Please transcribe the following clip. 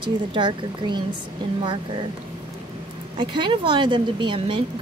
Do the darker greens in marker. I kind of wanted them to be a mint